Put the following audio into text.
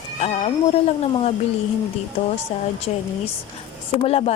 Ang mura lang ng mga bilihin dito sa Jenny's. Simula ba